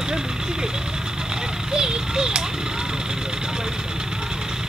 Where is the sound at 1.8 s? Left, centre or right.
Right.